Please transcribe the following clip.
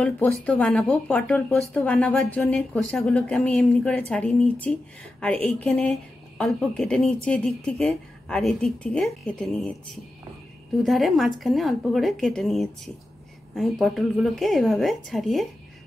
পটল পোস্ত বানাবো। পটল পোস্ত বানাবার জন্যে খোসাগুলোকে আমি এমনি করে ছাড়িয়ে নিয়েছি, আর এইখানে অল্প কেটে নিয়েছি এদিক থেকে, আর এদিক থেকে কেটে নিয়েছি, দুধারে মাঝখানে অল্প করে কেটে নিয়েছি। আমি পটলগুলোকে এভাবে ছাড়িয়ে।